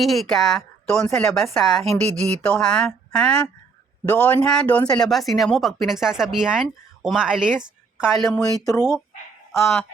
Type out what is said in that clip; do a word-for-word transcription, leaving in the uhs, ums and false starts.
Ihi ka, doon sa labas ha, hindi dito ha. Ha? Doon ha, doon sa labas, sina mo pag pinagsasabihan, umaalis, kala mo'y true. Ah,